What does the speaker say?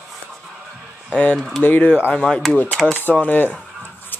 And later I might do a test on it.